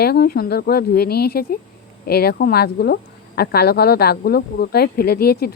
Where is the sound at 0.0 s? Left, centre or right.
Left.